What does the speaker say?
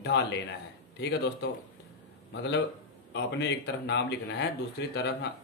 डाल लेना है। ठीक है दोस्तों, मतलब आपने एक तरफ नाम लिखना है, दूसरी तरफ।